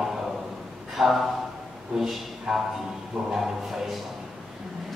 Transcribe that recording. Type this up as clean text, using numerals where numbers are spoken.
A cup which have the Ronaldo face on it.